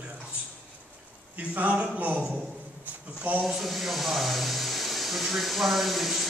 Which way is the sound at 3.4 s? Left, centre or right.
Centre.